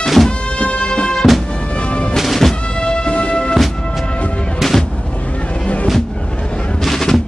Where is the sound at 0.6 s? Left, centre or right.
Left.